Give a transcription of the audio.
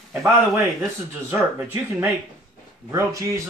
And by the way, this is dessert, but you can make grilled cheese.